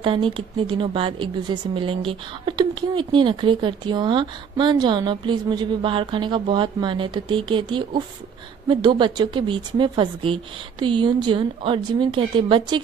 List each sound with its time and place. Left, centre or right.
0.0 s a woman's voice: right